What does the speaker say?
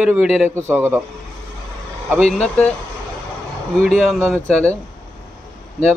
ഒരു വീഡിയോയിലേക്ക് സ്വാഗതം. അപ്പോൾ ഇന്നത്തെ വീഡിയോ എന്താണെന്ന് വെച്ചാൽ,